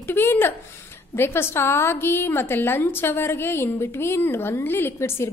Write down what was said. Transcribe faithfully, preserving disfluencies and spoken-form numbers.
Between breakfast ಆಗಿ ಮತ್ತು lunch ಅವರ್ಗೆ in between only liquids.